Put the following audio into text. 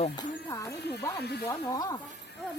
ลุงผาเนี่ยอยู่บ้านอยู่บ่เนาะ